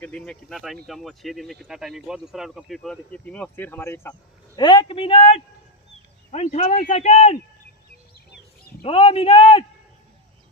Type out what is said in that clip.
के दिन में कितना टाइमिंग कम हुआ, 6 दिन में कितना टाइमिंग हुआ। दूसरा राउंड कंप्लीट हो रहा है। देखिए तीनों शेर हमारे एक साथ। 1 minute 58 second, 2 minute.